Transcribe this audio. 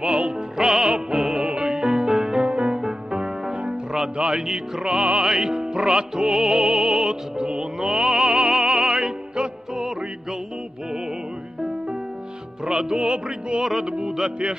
Пробой. Про дальний край, про тот Дунай, который голубой, про добрый город Будапешт.